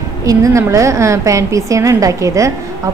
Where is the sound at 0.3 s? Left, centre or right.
Right.